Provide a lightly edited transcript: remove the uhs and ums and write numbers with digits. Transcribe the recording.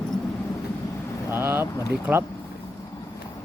ครับสวัสดีครับ